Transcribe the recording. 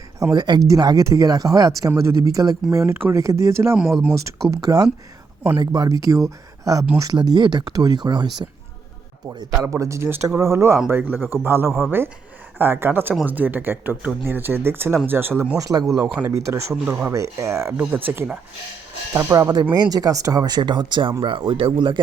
আমাদের একদিন আগে থেকে রাখা হয়। আজকে আমরা যদি বিকালে ম্যারিনেট করে রেখে দিয়েছিলাম, অলমোস্ট খুব গ্রান, অনেক বারবিকিউ মশলা দিয়ে এটা তৈরি করা হয়েছে। তারপরে যে জিনিসটা করা হলো, আমরা এগুলোকে খুব ভালোভাবে কাঁটা চামচ দিয়ে এটাকে একটু একটু নেড়ে চেড়ে দেখছিলাম যে আসলে মশলাগুলো ওখানে ভিতরে সুন্দরভাবে ঢুকেছে কিনা। তারপর আমাদের মেইন যে কাজটা হবে সেটা হচ্ছে আমরা ওইটাগুলোকে।